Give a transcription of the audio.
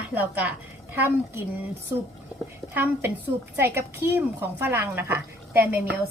แล้วก็ทำกินซุป ทำเป็นซุปใส่กับครีมของฝรั่งนะคะ แต่แม่เหมียว